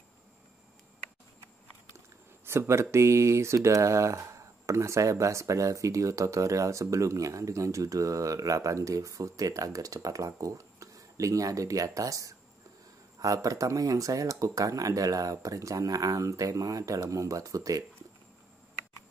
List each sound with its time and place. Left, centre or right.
2.4 s speech: right